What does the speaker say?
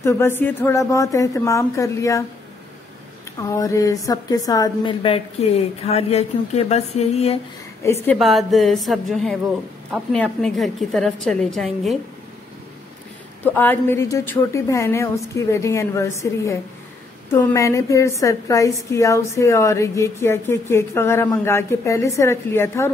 तो बस ये थोड़ा बहुत एहतमाम कर लिया और सबके साथ मिल बैठ के खा लिया, क्योंकि बस यही है, इसके बाद सब जो है वो अपने अपने घर की तरफ चले जाएंगे। तो आज मेरी जो छोटी बहन है उसकी वेडिंग एनिवर्सरी है, तो मैंने फिर सरप्राइज़ किया उसे और ये किया कि केक वगैरह मंगा के पहले से रख लिया था। और